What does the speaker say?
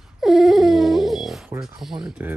おー、これ噛まれて。